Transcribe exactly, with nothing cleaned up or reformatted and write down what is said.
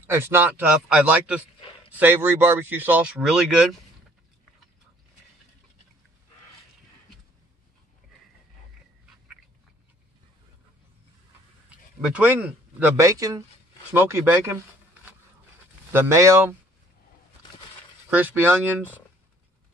It's not tough. I like the savory barbecue sauce, really good. Between the bacon, smoky bacon, the mayo, crispy onions,